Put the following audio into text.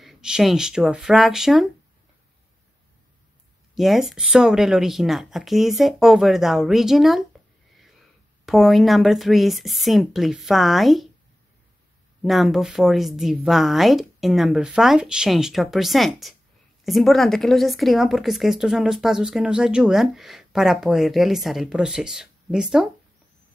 Change to a fraction. Yes, sobre el original. Aquí dice over the original. Point number three is simplify. Number four is divide. And number five, change to a percent. Es importante que los escriban porque es que estos son los pasos que nos ayudan para poder realizar el proceso. ¿Listo?